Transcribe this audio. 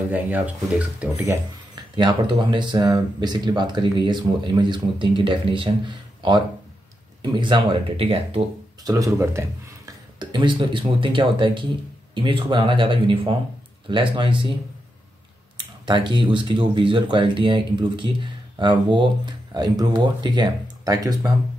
मिल जाएंगे, आप उसको देख सकते हो, ठीक है। तो यहाँ पर तो हमने बेसिकली बात करी गई है इमेज स्मूथिंग की डेफिनेशन और एग्जाम ओरिएंटेड, ठीक है। तो चलो शुरू करते हैं। तो इमेज स्मूथिंग क्या होता है कि इमेज को बनाना ज़्यादा uniform, less noisy, ताकि उसकी जो विजुअल क्वालिटी है इम्प्रूव की वो इम्प्रूव हो, ठीक है, ताकि उसमें हम